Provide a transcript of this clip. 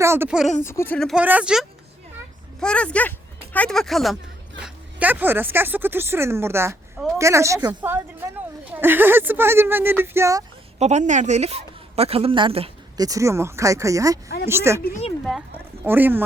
Aldı Poyraz'ın skuterini. Poyraz'cığım. Poyraz gel. Haydi bakalım. Gel Poyraz, gel scooter sürelim burada. Gel aşkım. Spiderman olmuş. Spiderman Elif ya. Baban nerede Elif? Bakalım nerede? Getiriyor mu kaykayı? He? İşte. Anne buraya bineyim mi? Oraya mı?